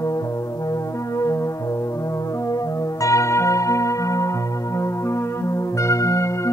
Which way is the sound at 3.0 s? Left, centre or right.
Left.